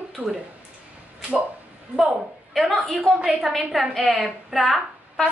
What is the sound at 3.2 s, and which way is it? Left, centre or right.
Speech, right.